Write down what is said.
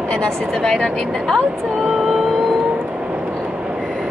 En daar zitten wij dan in de auto.